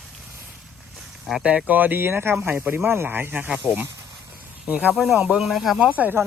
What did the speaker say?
แต่กอดีนะครับให้ปริมาณหลายนะครับผม นี่ครับพี่น้องเบิ้งนะครับเขาใส่ท่อน